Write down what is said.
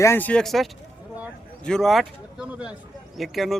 826108 91.